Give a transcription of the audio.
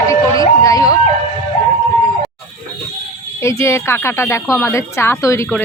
করি, যাই হোক। এই যে কাকাটা দেখো আমাদের চা তৈরি করে।